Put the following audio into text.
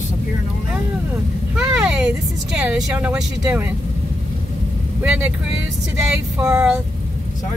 Appearing on that. Oh, hi, this is Janet. You don't know what she's doing. We're on a cruise today for. Sorry.